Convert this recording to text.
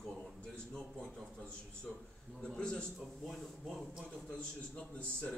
Colon. There is no point of transition. So the presence of point of transition is not necessary.